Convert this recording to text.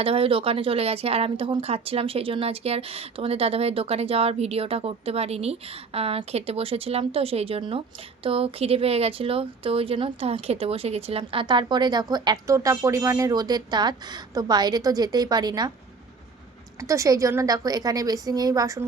দাদাভাই দোকানে চলে গেছে, আর আমি তখন খাচ্ছিলাম, সেই জন্য আজকে আর তোমাদের দাদাভাইয়ের দোকানে যাওয়ার ভিডিওটা করতে পারিনি। খেতে বসেছিলাম তো সেই জন্য, তো খিদে পেয়ে গেছিলো, তো ওই জন্য খেতে বসে গেছিলাম। আর তারপরে দেখো এতটা পরিমাণে রোদের তাপ, তো বাইরে তো যেতেই পারি না, তো সেই জন্য দেখো এখানে বেসিংয়েই বাসন।